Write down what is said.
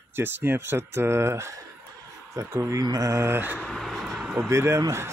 Těsně před takovým obědem.